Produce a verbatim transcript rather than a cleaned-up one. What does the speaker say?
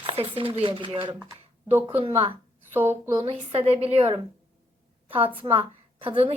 Sesini duyabiliyorum. Dokunma, soğukluğunu hissedebiliyorum. Tatma, tadını.